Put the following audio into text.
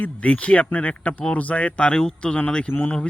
দেখি আপনার একটা পর্যায়ে তার উত্তেজনা দেখি মনে হবে।